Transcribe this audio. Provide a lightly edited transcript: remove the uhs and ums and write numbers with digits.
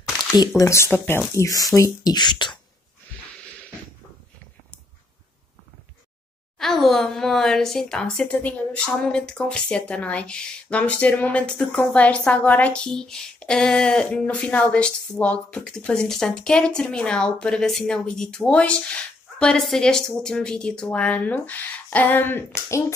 E lenços de papel. E foi isto. Alô, amores! Então, sentadinha no chão, momento de converseta, não é? Vamos ter um momento de conversa agora aqui no final deste vlog, porque depois, entretanto, quero terminá-lo para ver se ainda o edito hoje, para ser este o último vídeo do ano.